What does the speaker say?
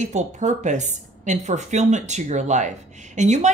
Purpose and fulfillment to your life. And you might